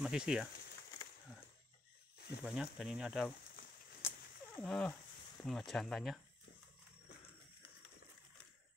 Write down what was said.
Masisi ya. Nah, ini banyak, dan ini ada bunga jantannya.